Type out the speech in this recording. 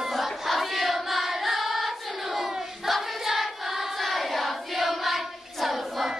Afio mai lo atunuu, fakafetai, fakafetai, afio mai, talofa.